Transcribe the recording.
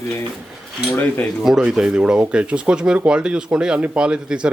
ఇది మూడో ఈత ఇది. మూడో ఈత ఇది కూడా. ఓకే, చూసుకోవచ్చు మీరు, క్వాలిటీ చూసుకోండి. అన్ని పాలు అయితే తీసారు.